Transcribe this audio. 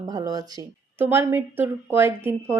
ভালো আছি। তোমার মৃত্যুর কয়েকদিন পর।